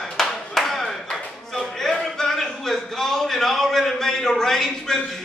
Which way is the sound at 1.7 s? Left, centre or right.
Centre.